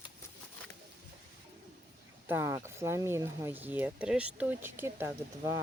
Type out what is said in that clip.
Так, фламінго є три штучки. Так, два.